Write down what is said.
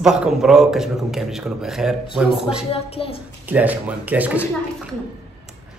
صباحكم مبروك، كنتمنى لكم كاملين تكونوا بخير. المهم اخوتي ثلاثة. ثلاثة، المهم ثلاثة. حنا عرفنا.